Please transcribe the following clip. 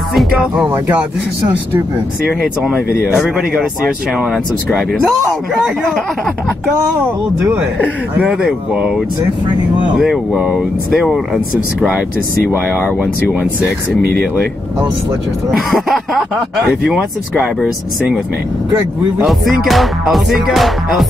Cinco. Oh my god, this is so stupid. Cyr hates all my videos. Everybody go to Cyr's channel and unsubscribe. No, Greg, no! Don't! We'll do it. No, they won't. They freaking will. They won't. They won't unsubscribe to CYR1216 immediately. I will slit your throat. If you want subscribers, sing with me. Greg, we El Cinco, El Cinco, El